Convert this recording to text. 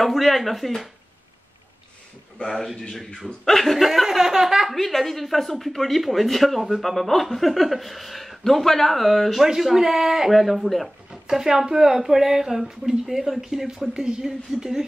En voulait un, il m'a fait. Bah, j'ai déjà quelque chose. Lui, il l'a dit d'une façon plus polie pour me dire j'en veux pas maman. Donc voilà. Moi je voulais. Ouais, elle en voulait un. Ça fait un peu polaire pour l'hiver, donc il est protégé, le petit.